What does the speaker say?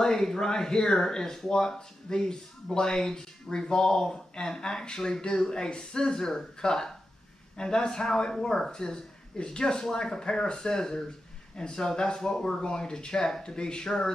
Blade right here is what these blades revolve and actually do a scissor cut. And that's how it works, is it's just like a pair of scissors. And so that's what we're going to check to be sure.